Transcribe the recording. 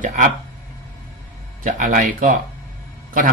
จะอัพ จะอะไรก็ทำ